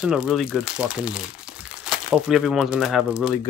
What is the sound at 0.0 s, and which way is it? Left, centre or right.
Speech, centre.